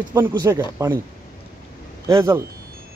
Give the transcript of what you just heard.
55 cusec है पानी पेयजल।